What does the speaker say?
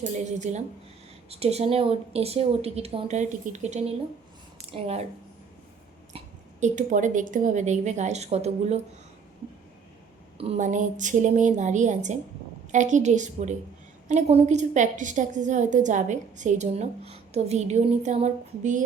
চলে এসেছিলাম স্টেশনে। ও এসে ও টিকিট কাউন্টারে টিকিট কেটে নিল। এবার একটু পরে দেখতে পাবে, দেখবে গাইস কতগুলো মানে ছেলে মেয়ে দাঁড়িয়ে আছে একই ড্রেস পরে, মানে কোনো কিছু প্র্যাকটিস ট্যাকটিসে হয়তো যাবে সেই জন্য। তো ভিডিও নিতে আমার খুবই।